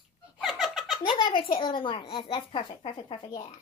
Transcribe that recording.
Move over to it a little bit more. That's perfect, perfect, perfect, yeah.